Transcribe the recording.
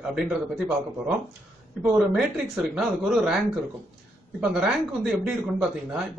அப்படின்றத பத்தி பார்க்க போறோம். இப்போ ஒரு மேட்ரிக்ஸ் இருக்குன்னா அதுக்கு ஒரு ரேங்க் இருக்கும். இப்போ அந்த ரேங்க் வந்து எப்படி இருக்கும்னு பார்த்தீங்கன்னா, இப்போ